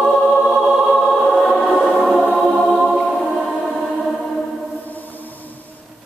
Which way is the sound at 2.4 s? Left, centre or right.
Centre.